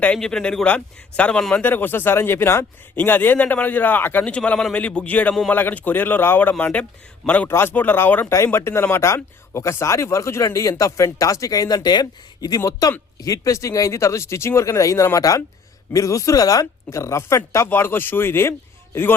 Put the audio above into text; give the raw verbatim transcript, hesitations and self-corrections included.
Time చెప్పిన నేను కూడా, sir one month అయినా వస్తుంది సార్ అని చెప్పిన. ఇంకా అదేంటంటే మనకి జర అక్కడ నుంచి మళ్ళీ మనం వెళ్ళి బుక్ చేయడము, మళ్ళీ అక్కడ నుంచి కొరియర్లో రావడం, అంటే మనకు ట్రాన్స్పోర్ట్లో రావడం టైం పట్టిందనమాట. ఒకసారి వర్క్ చూడండి ఎంత ఫెంటాస్టిక్ అయిందంటే, ఇది మొత్తం హీట్ పేస్టింగ్ అయింది, తర్వాత స్టిచ్చింగ్ వర్క్ అనేది అయిందనమాట. మీరు చూస్తారు కదా, ఇంకా rough and tough వాడుకో షూ ఇది. ఇదిగో.